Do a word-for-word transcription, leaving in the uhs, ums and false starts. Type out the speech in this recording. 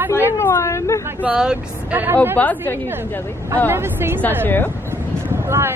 I've seen one. Bugs. And oh, bugs are huge and deadly. I've never seen them. Is that true? Like.